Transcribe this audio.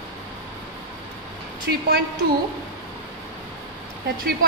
3.2, 3.